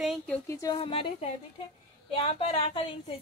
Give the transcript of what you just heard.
हैं, क्योंकि जो हमारे रैबिट है यहाँ पर आकर।